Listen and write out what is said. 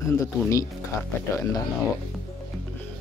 എന്താ തുണി കാർപ്പറ്റോ എന്താണാവോ.